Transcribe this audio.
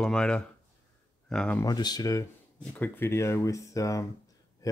Motor. I just did a quick video with how